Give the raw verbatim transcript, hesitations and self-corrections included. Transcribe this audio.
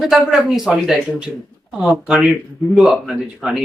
তারপরে আপনি solid item, কানের দুলো, আপনাদের কানে।